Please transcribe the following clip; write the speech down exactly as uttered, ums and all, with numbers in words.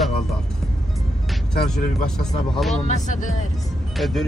Kaldı artık. Bir tane şöyle bir başkasına bakalım. Olmazsa döneriz. Evet, dönüş.